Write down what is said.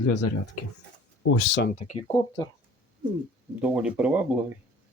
Для зарядки. Ось сам такий коптер. Доволі привабливий.